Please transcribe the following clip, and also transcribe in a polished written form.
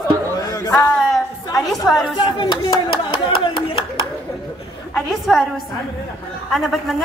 عريس وعروسه، عريس وعروسه، أنا بتمنى.